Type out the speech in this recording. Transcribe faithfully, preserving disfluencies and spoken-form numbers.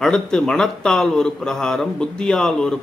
அடுத்து மனத்தால் ஒரு பிரகாரம், புத்தியால் ஒரு